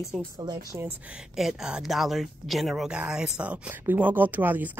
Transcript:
Selections at Dollar General, guys. So we won't go through all these.